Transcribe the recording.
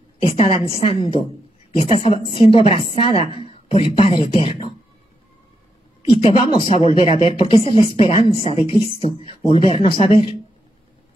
Está danzando y está siendo abrazada por el Padre Eterno. Y te vamos a volver a ver, porque esa es la esperanza de Cristo, volvernos a ver.